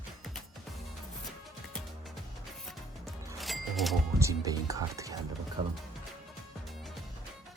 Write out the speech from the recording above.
Oo, Jinbei'in kartı geldi bakalım.